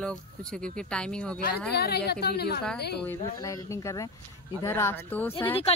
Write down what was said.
लोग कुछ क्योंकि टाइमिंग हो गया है भैया के वीडियो का, तो ये भी अपना एडिटिंग कर रहे हैं। इधर आशुतोष है।